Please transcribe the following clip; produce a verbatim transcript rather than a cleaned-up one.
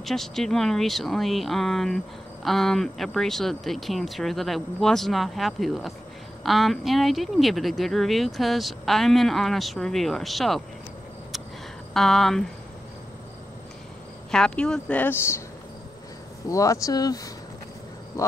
Just did one recently on um, a bracelet that came through that I was not happy with. Um, and I didn't give it a good review because I'm an honest reviewer. So, um, happy with this. Lots of,